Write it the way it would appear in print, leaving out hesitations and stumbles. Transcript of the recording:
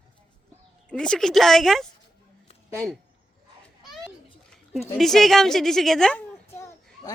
દિશુ કેટલા વાગ્યા? 10. દિશુ ગામ છે? દિશુ કેતા.